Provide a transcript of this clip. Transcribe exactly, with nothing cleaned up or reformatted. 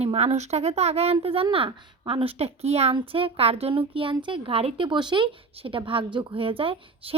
মানুষটাকে তো আগায় আনতে যান না, মানুষটা কি আনছে, কার জন্য কি আনছে, গাড়িতে বসেই সেটা ভাগযোগ হয়ে যায়।